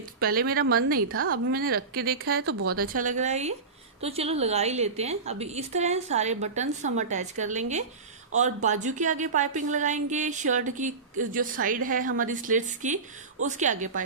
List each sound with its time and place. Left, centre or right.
0.2 s a woman's voice: right
1.0 s a woman's voice: right
1.3 s a woman's voice: right